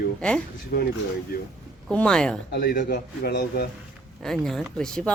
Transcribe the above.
ഏ? കൃഷിഭവനിൽ പോയി വാങ്ങിക്കോ? കുമ്മായോ? അല്ല, ഇതൊക്കെ ഈ വളമൊക്കെ. ആ, ഞാൻ കൃഷി.